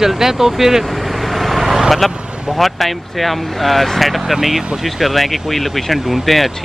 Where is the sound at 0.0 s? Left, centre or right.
Centre.